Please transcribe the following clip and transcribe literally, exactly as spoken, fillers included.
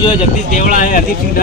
जो है जगदीश देवड़ा है, हरदीप सिंह।